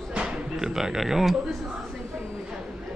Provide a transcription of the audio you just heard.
Get that guy going.